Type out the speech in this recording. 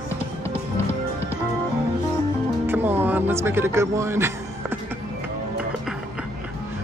Come on, let's make it a good one.